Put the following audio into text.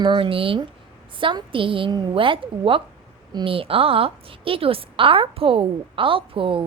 Morning, something wet woke me up. It was Alpo. Alpo.